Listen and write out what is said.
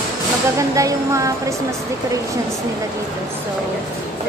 Magaganda yung mga Christmas decorations nila dito. So,